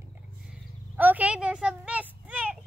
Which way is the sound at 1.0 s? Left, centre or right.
Centre.